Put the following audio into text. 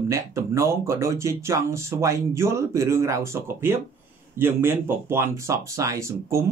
នាក់ទំនងក៏ដូចជាចង់ស្វែងយល់ពីរឿងរ៉ាវសុខភាពយើងមានប្រព័ន្ធផ្សព្វផ្សាយសង្គម។